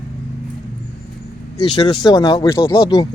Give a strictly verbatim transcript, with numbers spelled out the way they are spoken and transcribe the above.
І через це вона вийшла з ладу.